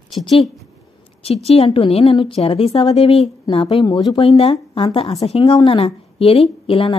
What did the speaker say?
చిచ్చి చిచ్చి అంటూనే నన్ను చేరదీసావాదేవి? నాపై మోజుపోయిందా? అంత అసహ్యంగా ఉన్నానా? ఏది ఇలా నా